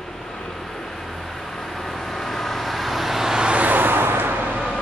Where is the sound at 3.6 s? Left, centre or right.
Right.